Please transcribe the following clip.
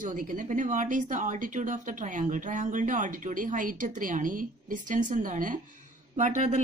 ചോദിക്കുന്നത്. പിന്നെ what is the altitude of the triangle? ട്രയാങ്കിളിന്റെ altitude, ഈ ഹൈറ്റ് എത്രയാണ്, ഈ ഡിസ്റ്റൻസ് എന്താണ്? What are the